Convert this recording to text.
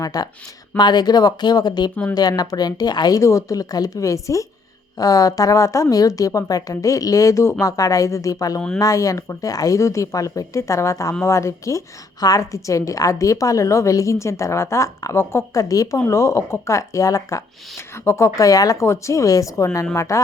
మా దగ్గర ఒకే ఒక దీపం ఉంది అన్నప్పుడు ఏంటి, 5 ఒత్తులు కలిపి వేసి తర్వాత మీరు దీపం పెట్టండి. లేదు మా కాడ 5 దీపాలు ఉన్నాయి అనుకుంటే 5 దీపాలు పెట్టి తర్వాత అమ్మవారికి హారతి ఇచ్చేయండి. ఆ దీపాలలో వెలిగించిన తర్వాత ఒక్కొక్క దీపంలో ఒక్కొక్క యాలక్క వచ్చి వేసుకోండి అనమాట.